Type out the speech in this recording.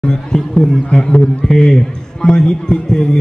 ธิคุณอดุลเทพ มหิทธิเทว